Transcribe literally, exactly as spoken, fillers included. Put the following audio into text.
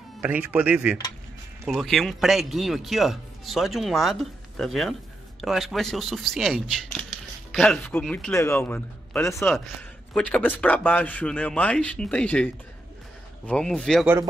Pra gente poder ver. Coloquei um preguinho aqui, ó, só de um lado, tá vendo? Eu acho que vai ser o suficiente. Cara, ficou muito legal, mano. Olha só, ficou de cabeça pra baixo, né? Mas não tem jeito. Vamos ver agora o